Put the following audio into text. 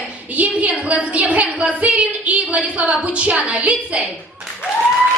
Євген Глазирін і Владислава Бучана. Ліцей.